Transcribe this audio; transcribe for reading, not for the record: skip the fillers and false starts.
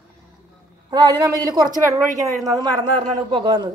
അതായത് നമ്മൾ ഇതിൽ കുറച്ച് വെള്ളം ഒഴിക്കണമായിരുന്നു, അത് മറന്നു കാരണമാണ് പുക വന്നത്.